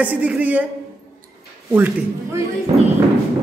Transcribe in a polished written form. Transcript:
कैसी दिख रही है? उल्टी।